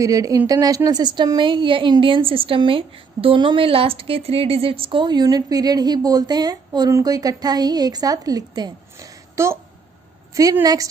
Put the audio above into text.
Period international system में या Indian system में, दोनों में लास्ट के 3 डिजिट्स को यूनिट पीरियड ही बोलते हैं और उनको इकट्ठा ही एक साथ लिखते हैं। तो फिर नेक्स्ट।